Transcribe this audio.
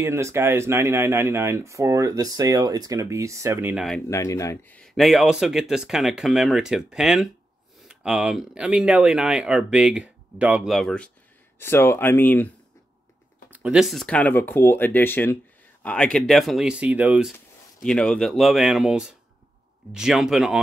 In this guy is $99.99. For the sale, it's going to be $79.99. Now, you also get this kind of commemorative pen. I mean, Nellie and I are big dog lovers. So, I mean, this is kind of a cool addition. I could definitely see those, you know, that love animals jumping on.